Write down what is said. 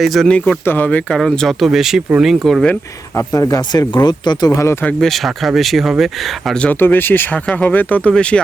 এই জন্যই করতে হবে, কারণ যত বেশি প্রুনিং করবেন আপনার গাছের গ্রোথ তত ভালো থাকবে, শাখা বেশি হবে, আর যত বেশি শাখা হবে তত বেশি।